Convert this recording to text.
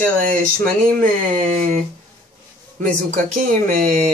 שמנים מזוקקים.